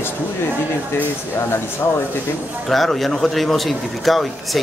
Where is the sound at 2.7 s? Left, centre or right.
Centre.